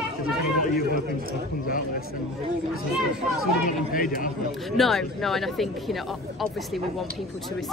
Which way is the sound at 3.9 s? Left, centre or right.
Left.